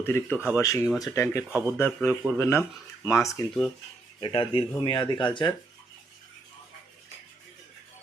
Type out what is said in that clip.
অতিরিক্ত খাবার শিঙি মাছের ট্যাঙ্কে খবরদার প্রয়োগ করবেন না। মাছ কিন্তু এটা দীর্ঘমেয়াদী কালচার।